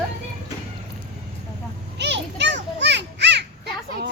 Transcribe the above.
3, 2, 1, ah!